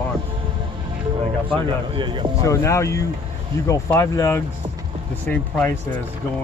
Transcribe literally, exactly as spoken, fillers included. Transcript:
Arms. I got five lugs. Yeah, you got five. So now you you go five lugs, the same price as going.